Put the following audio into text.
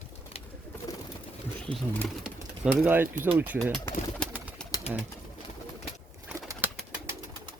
Uçtu sanırım. Sarı gayet güzel uçuyor ya. Evet.